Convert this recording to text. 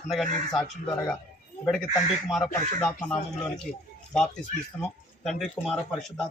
అనగా నీటి సాక్ష్యం ద్వారా బిడ్డకి తండ్రి, కుమార, పరిశుద్ధాత్మ నామంలోనికి బాప్తిస్మ ఇస్తున్నాం. తండ్రి, కుమార, పరిశుద్ధాత్మ.